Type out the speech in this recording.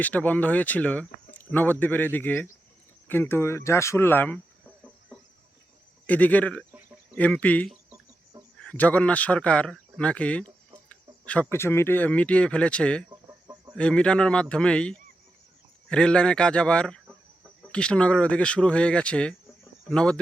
ব্রিজটা বন্ধ হয়েছিল নবদ্বীপের এদিকে, কিন্তু যা শুনলাম এদিকের এমপি জগন্নাথ সরকার নাকি সব কিছু মিটিয়ে মিটিয়ে ফেলেছে। এই মিটানোর মাধ্যমেই রেল লাইনের কাজ আবার কৃষ্ণনগরের ওদিকে শুরু হয়ে গেছে। নবদ্বীপ।